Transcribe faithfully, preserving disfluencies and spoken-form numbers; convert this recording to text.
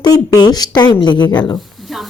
বেশ টাইম লেগে গেল।